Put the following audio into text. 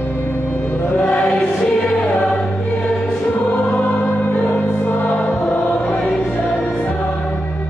Lạy tri ân Thiên Chúa, Đấng xóa tội trần gian.